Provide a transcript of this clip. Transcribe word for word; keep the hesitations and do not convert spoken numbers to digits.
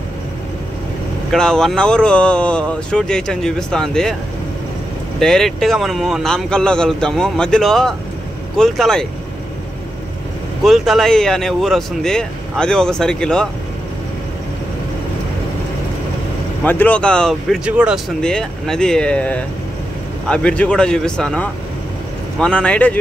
ఇక్కడ one hour shoot చేయొచ్చు అని చూపిస్తుంది. డైరెక్ట్గా మనము నామకల్లో కలుద్దాము. మధ్యలో కుల్తలై కుల్తలై అనే ఊరు వస్తుంది, అది ఒక సర్కిల్. మధ్యలో ఒక బ్రిడ్జ్ కూడా వస్తుంది, నది. ఆ బ్రిడ్జ్ కూడా చూపిస్తాను. మొన్న నైటే.